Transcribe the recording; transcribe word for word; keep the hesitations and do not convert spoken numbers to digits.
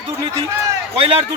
দুর্নীতি, কয়লার।